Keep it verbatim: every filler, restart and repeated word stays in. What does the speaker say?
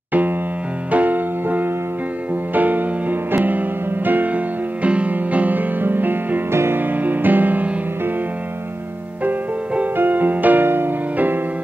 (no speech)